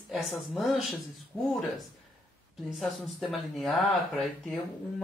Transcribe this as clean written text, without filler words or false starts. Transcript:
Essas manchas escuras, pensar num sistema linear para ter